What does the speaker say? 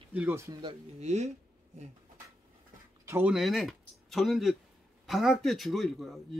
읽었습니다. 여기. 예. 겨우 내내 저는 이제 방학 때 주로 읽어요.